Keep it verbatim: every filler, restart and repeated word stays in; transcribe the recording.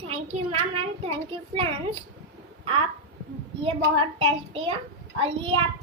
Thank you ma'am and thank you friends. आप ये बहुत टेस्टी है और ये आप।